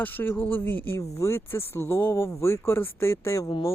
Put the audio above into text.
Вашій голові, і ви це слово використаєте в